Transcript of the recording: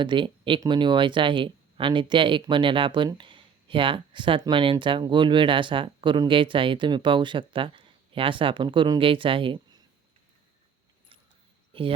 मध्ये एक मणी ओवायचा आहे आणि त्या एक मण्याला आपण ह्या 7 मण्यांचा गोलवेढा असा करून घ्यायचा आहे. तुम्ही पाहू शकता, हे असं आपण करून घ्यायचं आहे.